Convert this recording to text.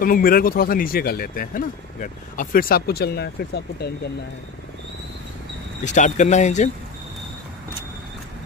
तो हम लोग मिरर को थोड़ा सा नीचे कर लेते हैं, है ना। अब फिर से आपको चलना है, फिर से आपको टर्न करना है, स्टार्ट करना है इंजन।